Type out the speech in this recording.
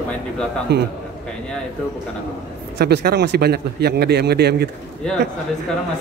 Main di belakang. Kayaknya itu bukan aku. Sampai sekarang masih banyak tuh yang nge-DM gitu. Ya, sampai sekarang masih.